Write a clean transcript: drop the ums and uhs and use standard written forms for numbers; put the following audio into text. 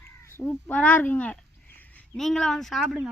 சூப்பராக இருக்குங்க. நீங்களும் வந்து சாப்பிடுங்க.